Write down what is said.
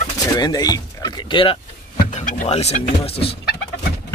Se vende ahí al que quiera. Acomodarles el nido a estos.